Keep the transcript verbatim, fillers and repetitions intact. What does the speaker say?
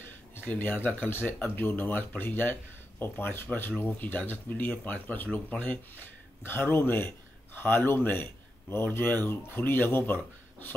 इसलिए लिहाजा कल से अब जो नमाज़ पढ़ी जाए और पाँच पाँच लोगों की इजाज़त मिली है, पाँच पाँच लोग पढ़ें। घरों में, हालों में और जो है खुली जगहों पर।